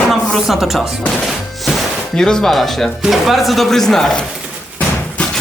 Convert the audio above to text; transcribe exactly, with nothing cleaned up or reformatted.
Nie mam po prostu na to czasu. Nie rozwala się. To jest bardzo dobry znak.